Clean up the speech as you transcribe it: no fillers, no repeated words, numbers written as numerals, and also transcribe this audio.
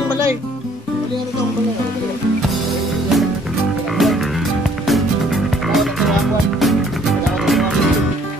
Balay. Bali ano itong balay?